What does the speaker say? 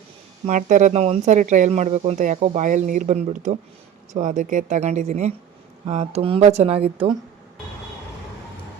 ಮಾಡ್ತಾ ಇರೋದನ್ನ ಒಂದು ಸಾರಿ ಟ್ರಯಲ್ ಮಾಡಬೇಕು ಅಂತ ಯಾಕೋ ಬಾಯಲ್ಲಿ ನೀರು ಬಂದುಬಿಡ್ತು. ಸೊ ಅದಕ್ಕೆ ತಗೊಂಡಿದ್ದೀನಿ. ತುಂಬ ಚೆನ್ನಾಗಿತ್ತು.